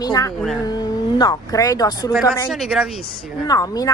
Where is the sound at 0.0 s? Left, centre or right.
Centre.